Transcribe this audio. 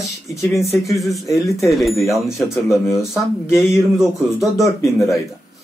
2850 TL'ydi yanlış hatırlamıyorsam. G29'da 4000 liraydı.